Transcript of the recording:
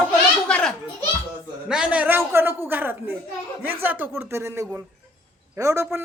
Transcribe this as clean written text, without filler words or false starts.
का नको घरात? नाही नाही, राहू का नको घरात? मी जातो कुठतरी निघून. एवढं पण.